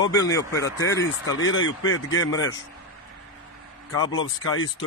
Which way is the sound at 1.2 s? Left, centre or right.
Left.